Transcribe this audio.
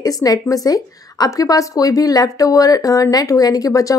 इस नेट में से आपके पास कोई भी left over net हो, यानी कि बचा